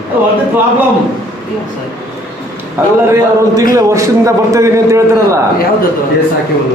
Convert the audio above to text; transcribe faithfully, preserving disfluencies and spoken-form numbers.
What the problem? ಇಲ್ಲ sir. ಅಲ್ಲ ರೀ, ಅವ್ರು ಒಂದು ತಿಂಗಳ ವರ್ಷದಿಂದ ಬರ್ತಾ ಇದೀನಿ ಅಂತ ಹೇಳ್ತಾರಲ್ಲ. ಯಾವುದದು? ಕೇಸ್ ಹಾಕಿ.